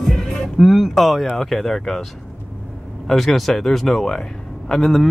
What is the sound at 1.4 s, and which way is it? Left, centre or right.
Speech, centre.